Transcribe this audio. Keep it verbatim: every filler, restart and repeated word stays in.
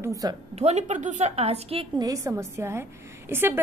प्रदूषण। ध्वनि प्रदूषण आज की एक नई समस्या है। इसे।